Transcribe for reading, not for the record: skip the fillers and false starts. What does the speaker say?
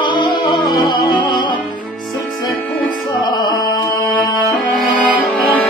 Srce kuca.